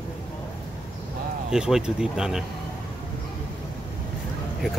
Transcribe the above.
It's way too deep down there. Here.